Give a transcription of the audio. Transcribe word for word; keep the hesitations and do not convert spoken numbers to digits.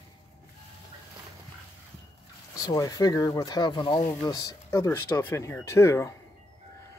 So I figure with having all of this other stuff in here too,